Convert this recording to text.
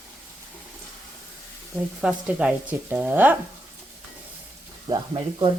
Breakfast കഴിച്ചിട്ട് മെഴുക്കുവരട്ടി.